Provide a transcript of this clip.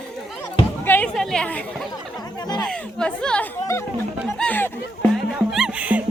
Guys, alia. Basu.